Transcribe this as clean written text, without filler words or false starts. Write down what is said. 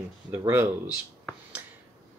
the rose.